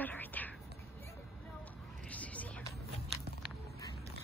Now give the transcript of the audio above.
Right there. There's Susie.